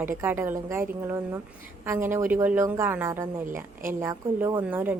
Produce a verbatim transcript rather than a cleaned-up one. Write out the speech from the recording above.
കടകളും കാര്യങ്ങളും ഒന്നും അങ്ങനെ ഒരു കൊല്ലവും കാണാറൊന്നുമില്ല. എല്ലാ കൊല്ലവും ഒന്നോ രണ്ടോ.